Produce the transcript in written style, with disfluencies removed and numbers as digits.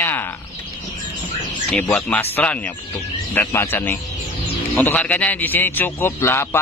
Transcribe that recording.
Ini buat mastran ya, untuk red macan nih. Untuk harganya di sini cukup